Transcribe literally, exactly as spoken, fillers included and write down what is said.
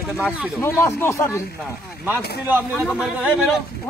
Mask ছিল। No mask, no service. না, mask ছিল, আপনি এরকম বের করেন, এই বেরো।